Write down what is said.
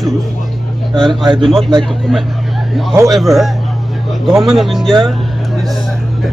And I do not like to comment. However, Government of India is